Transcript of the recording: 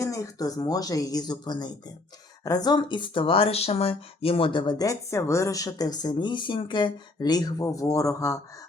Хто зможе її зупинити. Разом із товаришами йому доведеться вирушити в самісіньке лігво ворога.